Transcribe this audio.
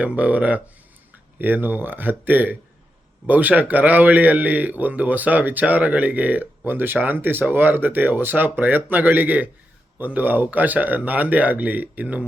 ಎಂಬವರ ಏನು ಹತ್ಯೆ ಬಹುಶಃ ಕರಾವಳಿಯಲ್ಲಿ ಒಂದು ಹೊಸ ವಿಚಾರಗಳಿಗೆ, ಒಂದು ಶಾಂತಿ ಸೌಹಾರ್ದತೆಯ ಹೊಸ ಪ್ರಯತ್ನಗಳಿಗೆ ಒಂದು ಅವಕಾಶ ನಾಂದಿ ಆಗಲಿ. ಇನ್ನು.